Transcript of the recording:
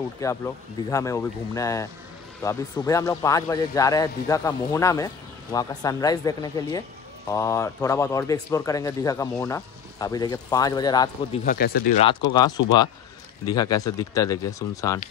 उठ के आप लोग दीघा में वो भी घूमना है। तो अभी सुबह हम लोग 5 बजे जा रहे हैं दीघा का मोहना में, वहाँ का सनराइज़ देखने के लिए, और थोड़ा बहुत और भी एक्सप्लोर करेंगे दीघा का मोहना। अभी देखिए 5 बजे रात को दीघा कैसे रात को कहाँ सुबह दीघा कैसे दिखता है, देखिए सुनसान।